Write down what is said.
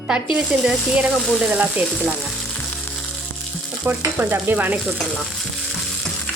தட்டி வச்சிருந்த சீரகம் பூண்டு இதெல்லாம் சேர்த்துக்கலாங்க. போட்டு கொஞ்சம் அப்படியே வணக்கி விட்டுறலாம்.